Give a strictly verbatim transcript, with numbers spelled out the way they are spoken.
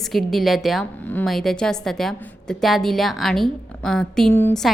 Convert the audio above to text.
Biscuit दिल्या, त्या मैद्याच्या असतात त्या, तर त्या दिल्या आणि तीन.